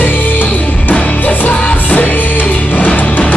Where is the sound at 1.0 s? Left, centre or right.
Left.